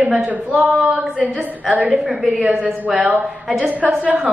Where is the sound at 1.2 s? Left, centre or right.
Right.